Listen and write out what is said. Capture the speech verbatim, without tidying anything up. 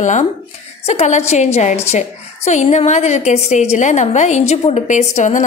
So colour change ஆகிடுச்சு. So இந்த மாதிரி இருக்க ஸ்டேஜில் நம்ம இஞ்சி பூண்டு பேஸ்ட்டை வந்து.